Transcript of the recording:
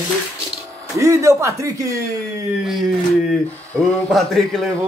E deu Patrick! O Patrick levou.